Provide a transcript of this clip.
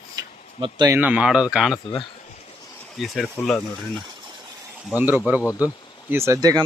ಮತ್ತು ಇನ್ನು ಮಾಡೋದು ಕಾಣ್ತದ. ಈ ಸೈಡ್ ಫುಲ್ ಅದ ನೋಡ್ರಿ. ಇನ್ನು ಬಂದರು ಬರ್ಬೋದು ಈ ಸದ್ಯಕ್ಕೆ.